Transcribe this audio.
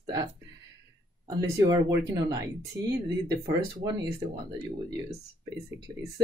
That unless you are working on IT, the first one is the one that you would use, basically.